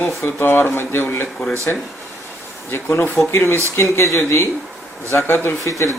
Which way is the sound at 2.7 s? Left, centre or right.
Left.